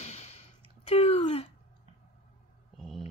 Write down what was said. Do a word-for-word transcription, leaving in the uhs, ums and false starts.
Dude.